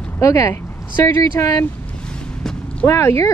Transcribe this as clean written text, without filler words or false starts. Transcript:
Okay, surgery time. Wow, you're